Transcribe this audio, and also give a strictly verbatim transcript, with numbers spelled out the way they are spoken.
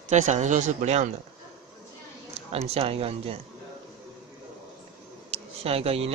在闪的时候是不亮的。按下一个按键，下一个音。